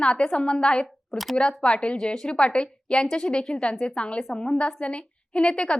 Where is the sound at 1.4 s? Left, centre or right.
Centre.